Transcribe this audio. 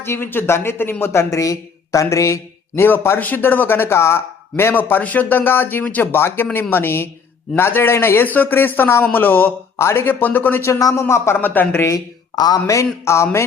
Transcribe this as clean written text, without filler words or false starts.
జీవించు ధన్యత నిమ్ము తండ్రి. తండ్రి, నీవు పరిశుద్ధుడవు గనుక మేము పరిశుద్ధంగా జీవించే భాగ్యం నిమ్మని నజరేయుడైన యేసుక్రీస్తు నామములో అడిగి పొందుకొనిచున్నాము మా పరమ తండ్రి. Amen, amen.